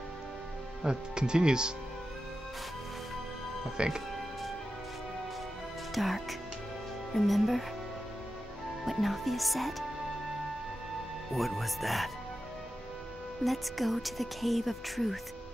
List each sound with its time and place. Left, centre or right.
0.8 s speech: right
3.7 s speech: right
5.9 s speech: centre
8.8 s speech: centre
11.3 s speech: centre
13.4 s speech: centre